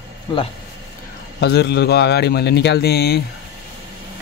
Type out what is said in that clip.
ल हजुरहरूको अगाडि मैले निकालिदिएँ।